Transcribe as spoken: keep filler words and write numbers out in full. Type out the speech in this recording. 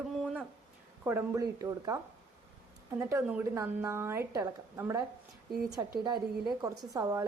മൂന്ന് കുടംപുളി ഇട്ട് കൊടുക്കാം. എന്നിട്ട് ഒന്നും കൂടി നന്നായിട്ട് ഇളക്കാം. നമ്മുടെ ഈ ചട്ടിയുടെ അരികിൽ കുറച്ച് സവാള.